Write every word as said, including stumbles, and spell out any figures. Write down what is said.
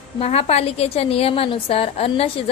महापालिकेच्या नियमानुसार अन्न शिजवण्यासाठी.